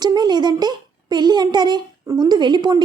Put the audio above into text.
ఇష్టమే లేదంటే పెళ్ళి అంటారే, ముందు వెళ్ళిపోండి.